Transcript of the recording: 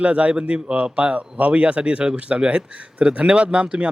जाळीबंदी व्हावी यासाठी या सगळ्या गोष्टी चालू आहेत. तर धन्यवाद मॅम, तुम्ही.